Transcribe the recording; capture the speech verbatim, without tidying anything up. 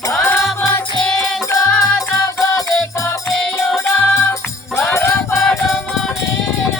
రామచంద్ర జగదేక ప్రియుడా, త్వరపడుము.